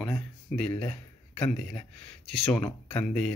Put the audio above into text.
Delle candele. Ci sono candele.